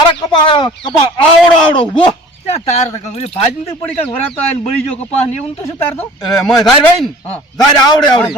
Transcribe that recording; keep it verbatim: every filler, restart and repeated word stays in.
મારા કપા કપા આવડો આવડો ઉભો. ક્યાં તાર તો કાંઈક ઓલી ભાજી નથી પડી, કાંઈક વરાતો આવીને બળી ગયો કપાસ ને એવું તો શું તાર તો? એ મોય ધાર ભાઈ ને. હા. ધાર આવડે આવડે.